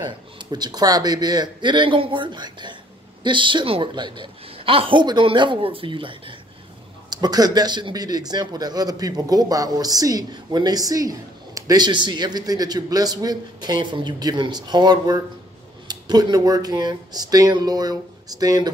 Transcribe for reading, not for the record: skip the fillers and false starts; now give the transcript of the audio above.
With your crybaby ass. It ain't gonna work like that. It shouldn't work like that. I hope it don't never work for you like that. Because that shouldn't be the example that other people go by or see when they see you. They should see everything that you're blessed with came from you giving hard work, putting the work in, staying loyal, staying